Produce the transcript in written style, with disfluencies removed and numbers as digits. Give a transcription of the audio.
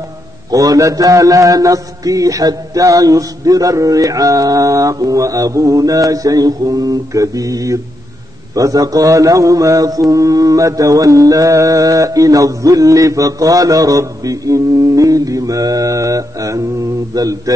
قالتا لا نسقي حتى يصدر الرعاء وأبونا شيخ كبير. فسقى لهما ثم تولى إلى الظل فقال رب إني لما أنزلت.